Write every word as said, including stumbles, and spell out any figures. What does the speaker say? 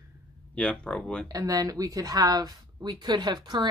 Yeah, probably. And then we could have, we could have currently.